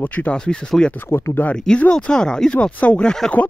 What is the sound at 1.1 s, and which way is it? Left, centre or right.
Speech, left.